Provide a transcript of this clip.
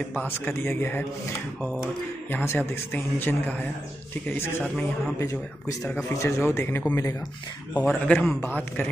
पास का दिया गया है और यहाँ से आप देख सकते हैं इंजन का है, ठीक है। इसके साथ में यहाँ पे जो है आपको इस तरह का फीचर जो है वो देखने को मिलेगा। और अगर हम बात करें।